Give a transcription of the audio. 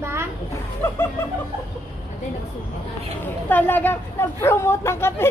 Ba? Talagang nag-promote ng kape.